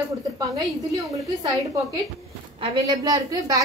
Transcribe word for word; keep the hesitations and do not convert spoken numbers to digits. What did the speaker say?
கொடுத்துருப்பாங்க. இதுலயும் உங்களுக்கு சைடு பாக்கெட் அவைலபிளா இருக்கு. பேக்.